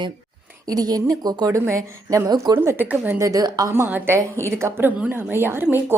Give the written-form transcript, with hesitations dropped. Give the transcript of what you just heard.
இது என்ன கொடுமை நம்ம குடும்பத்துக்கு வந்தது. ஆமா அத்தை, இதுக்கப்புறமும் நாம யாருமே.